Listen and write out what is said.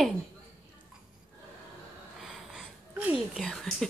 Where you going?